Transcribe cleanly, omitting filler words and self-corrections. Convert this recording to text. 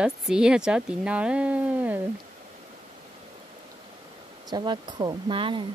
Tsob txiv yog tsob tim no, tsob vaj khaum hmab na.